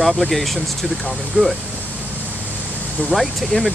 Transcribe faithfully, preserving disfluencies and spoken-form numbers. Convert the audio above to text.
Obligations to the common good. The right to immigrate.